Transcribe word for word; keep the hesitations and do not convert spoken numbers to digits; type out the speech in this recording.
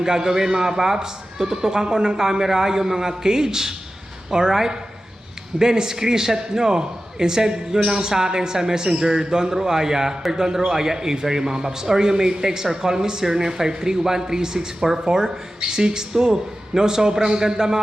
Gagawin, mga paps, tututukan ko ng camera yung mga cage. Alright? Then screenshot nyo and send nyo lang sa akin sa Messenger, Don Ruaya or Don Ruaya Aviary, mga paps. Or you may text or call me zero nine five three, one three six, four four six two. No, sobrang ganda, mga